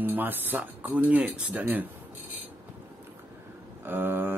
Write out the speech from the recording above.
Masak kunyit sedapnya.